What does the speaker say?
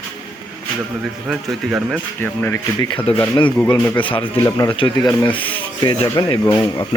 আপনারা দেখতে পাচ্ছেন চৈতি গার্মেন্টস, এটি আপনার একটি বিখ্যাত গার্মেন্টস। গুগল ম্যাপে সার্চ দিলে আপনারা চৈতি গার্মেন্টস পেয়ে যাবেন এবং আপনার।